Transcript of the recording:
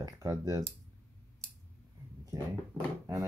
I'll cut this. Okay, and